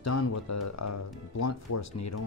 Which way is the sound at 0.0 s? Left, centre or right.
Left.